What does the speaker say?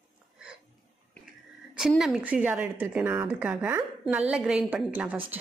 சின்ன mixie jar எடுத்திருக்கேன் நான், அதுக்காக நல்லா கிரைண்ட் பண்ணிக்கலாம் ஃபஸ்ட்டு.